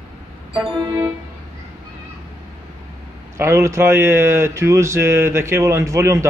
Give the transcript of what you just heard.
I will try to use the cable and volume down.